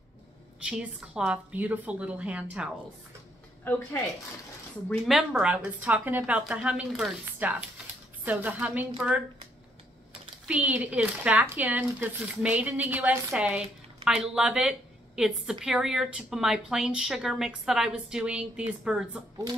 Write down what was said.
Cheesecloth, beautiful little hand towels. Okay, so remember I was talking about the hummingbird stuff. So the hummingbird feed is back in. This is made in the USA. I love it. It's superior to my plain sugar mix that I was doing. These birds